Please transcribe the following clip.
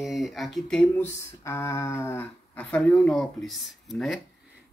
Aqui temos a Phalaenopsis, né?